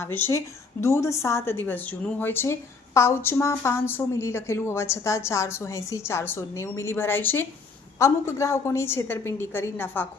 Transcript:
આવે છે. દૂધ 7 દિવસ જૂનું હોય છે. પાઉચમાં 500 મિલી લખેલું હોવા છતાં 480, 490 મિલી ભરાય છે. અમુક ગ્રાહકોની છેતરપિંડી કરી નફા.